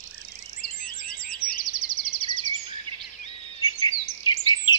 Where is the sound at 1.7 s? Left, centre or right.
Left.